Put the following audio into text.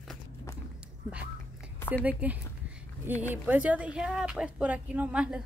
Va. Así de que, y pues yo dije, ah, pues por aquí nomás les